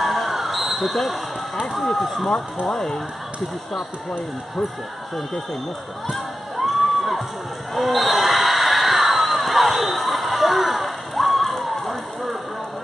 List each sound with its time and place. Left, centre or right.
0.0 s basketball bounce: centre
1.9 s speech: centre
2.2 s speech: centre
6.0 s crowd: centre
7.7 s a sound: centre